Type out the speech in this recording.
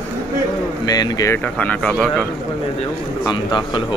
Main gate है खाना काबा का, हम दाखिल हो।